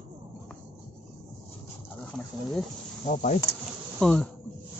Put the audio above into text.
আৰু এখন আছে। অ, পাই। অ।